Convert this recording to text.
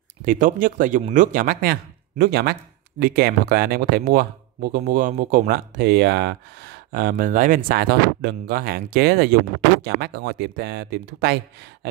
Thì tốt nhất là dùng nước nhỏ mắt nha, nước nhỏ mắt đi kèm, hoặc là anh em có thể mua mua mua mua cùng đó thì mình lấy bên xài thôi, đừng có hạn chế là dùng thuốc nhỏ mắt ở ngoài tiệm tiệm thuốc tây.